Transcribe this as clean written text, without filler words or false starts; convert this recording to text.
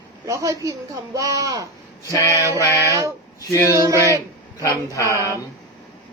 แล้วค่อยพิมพ์คำว่า แชร์แล้ว ชื่อเล่นคำถาม